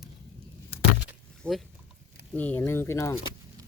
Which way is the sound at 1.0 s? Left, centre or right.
Centre.